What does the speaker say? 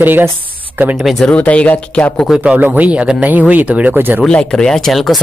करिएगा, कमेंट में जरूर बताइएगा कि क्या आपको कोई प्रॉब्लम हुई। अगर नहीं हुई तो वीडियो को जरूर लाइक करो यार, चैनल को।